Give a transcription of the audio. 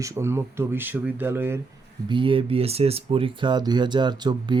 উন্মুক্ত বিশ্ববিদ্যালয়ের BA BSS পরীক্ষা 2024।